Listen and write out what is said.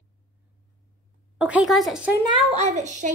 Okay guys, so now I've shaded.